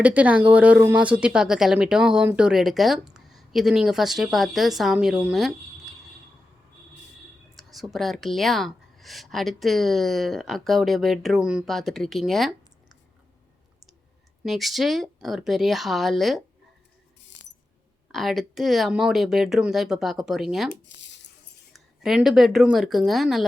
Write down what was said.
அடுத்து நாங்கள் ஒரு ஒரு ரூமாக சுற்றி பார்க்க கிளம்பிட்டோம், ஹோம் டூர் எடுக்க. இது நீங்கள் ஃபஸ்ட்டே பார்த்து சாமி ரூமு சூப்பராக இருக்கு இல்லையா? அடுத்து அக்காவுடைய பெட்ரூம் பார்த்துட்ருக்கீங்க. நெக்ஸ்ட்டு ஒரு பெரிய ஹாலு. அடுத்து அம்மாவுடைய பெட்ரூம் தான் இப்போ பார்க்க போகிறீங்க. 2 பெட்ரூம் இருக்குங்க. நல்லா.